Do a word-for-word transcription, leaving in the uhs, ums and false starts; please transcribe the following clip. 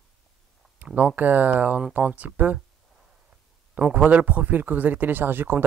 Donc euh, on attend un petit peu. Donc voilà le profil que vous allez télécharger comme.